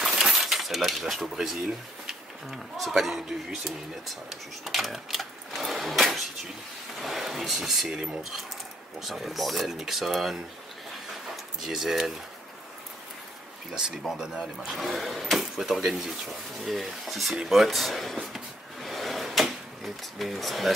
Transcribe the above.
Celle-là, je les ai achetées au Brésil. C'est pas des de vue, c'est des lunettes, ça, juste une grossitude. Et ici, c'est les montres. Bon, c'est un peu le bordel. Nixon, Diesel. Puis là, c'est les bandanas, les machins. Faut être organisé, tu vois. Ici, c'est les bottes. Là,